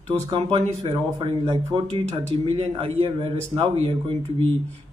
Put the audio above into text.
Those companies were offering like 40, 30 million a year, whereas now we are going to be